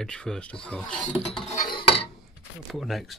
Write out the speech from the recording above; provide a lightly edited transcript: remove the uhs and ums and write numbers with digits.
Edge first, of course. I'll put an X.